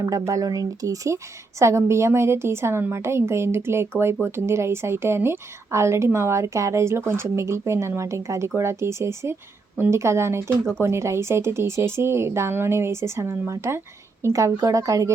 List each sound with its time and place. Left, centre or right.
0.0 s a woman's voice: right